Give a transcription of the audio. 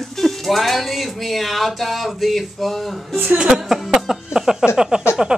Why leave me out of the fun?